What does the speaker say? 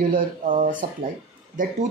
Regular supply. That two.